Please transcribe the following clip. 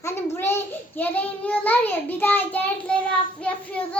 Hani buraya yere iniyorlar ya, bir daha yerlere yapıyorlar.